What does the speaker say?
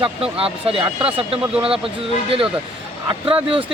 Sorry, 18 September 2025 रोजी दिले होतं. 18 दिवस ते.